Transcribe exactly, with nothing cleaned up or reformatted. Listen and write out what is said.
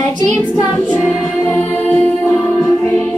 My dreams come true.